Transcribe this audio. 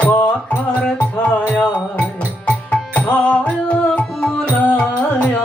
পাখার ছায়ায় ছায়া।